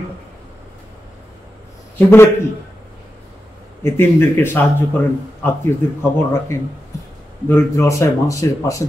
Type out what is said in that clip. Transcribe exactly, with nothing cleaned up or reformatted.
সেগুলো কি? এতিমদেরকে সাহায্য করেন, আত্মীয়দের খবর রাখেন, দরিদ্র অসহায় মানুষের পাশে।